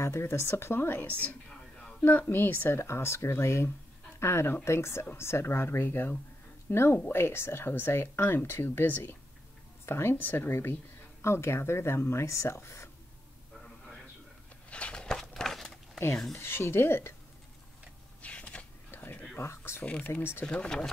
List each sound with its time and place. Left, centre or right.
0.0 s speech: left
2.8 s speech: left
9.8 s speech: left
10.1 s speech: left
14.7 s a sound: centre
16.3 s speech: left
18.2 s a sound: left
18.9 s a sound: left
19.3 s speech: left
19.8 s speech: left
20.1 s speech: left
20.4 s speech: centre